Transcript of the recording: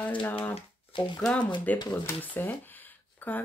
La o gamă de produse care